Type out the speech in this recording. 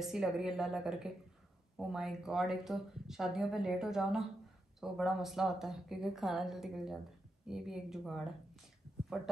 ऐसी लग रही है अल्लाह अल्लाह करके। ओ my God, एक तो शादियों पे लेट हो जाओ ना तो बड़ा मसला होता है क्योंकि खाना जल्दी गल जाता है। ये भी एक जुगाड़ है।